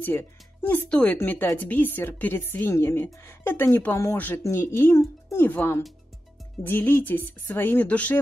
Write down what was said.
Не стоит метать бисер перед свиньями. Это не поможет ни им, ни вам. Делитесь своими душевными.